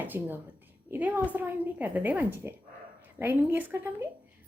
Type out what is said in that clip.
Matching అవుద్ది. ఇదేం అవసరమైంది, పెద్దదే మంచిదే లైనింగ్ వేసుకోవటానికి.